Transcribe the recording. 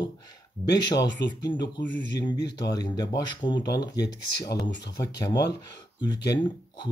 5 Ağustos 1921 tarihinde başkomutanlık yetkisi alan Mustafa Kemal ülkenin